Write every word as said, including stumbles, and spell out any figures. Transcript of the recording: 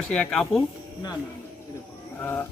এক আপু। না না। আহ,